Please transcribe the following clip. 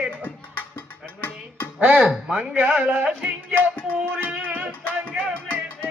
கண்மணி, மங்கள சிங்கப்பூரில் தங்கமே.